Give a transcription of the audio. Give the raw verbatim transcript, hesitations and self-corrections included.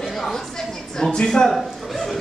Lucifer?